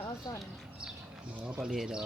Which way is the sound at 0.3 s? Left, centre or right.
Left.